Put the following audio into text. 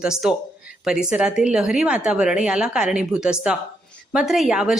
असतो. परिसरातील लहरी वातावरण याला कारणीभूत असतं. मात्र यावर्षी.